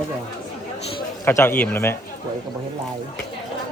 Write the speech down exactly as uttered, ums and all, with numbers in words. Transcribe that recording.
เขาเจ้าอิ่มแล้วแม่ หวยกับบ่เห็นลาย